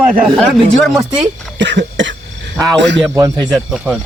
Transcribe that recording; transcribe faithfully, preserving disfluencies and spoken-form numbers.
અરે બીજી વાર મસ્તી. હા, હોય બે બંધ થઈ જાય તો ખરું.